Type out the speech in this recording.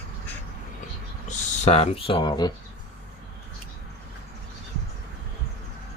32